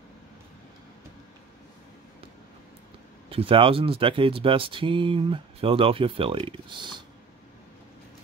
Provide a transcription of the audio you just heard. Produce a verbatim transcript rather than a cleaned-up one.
two thousands, decade's best team, Philadelphia Phillies.